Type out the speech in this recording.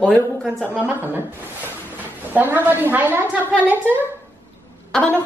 Euro kannst du auch mal machen, ne? Dann haben wir die Highlighter-Palette, aber noch